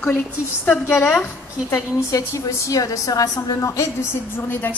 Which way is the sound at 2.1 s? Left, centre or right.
Left.